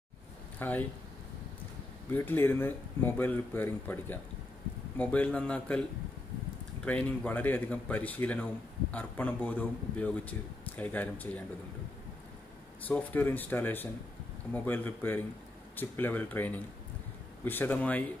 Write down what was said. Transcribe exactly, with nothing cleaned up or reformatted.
Hi, വീട്ടിലിരുന്ന് mobile repairing പഠിക്കാം. Mobile നന്നാക്കൽ ട്രെയിനിങ് വളരെയധികം പരിശീലനവും അർപ്പണബോധവും ഉപയോഗിച്ച് കൈകാര്യം ചെയ്യേണ്ടതുണ്ട്. Software installation, mobile repairing, chip level training വിശദമായി.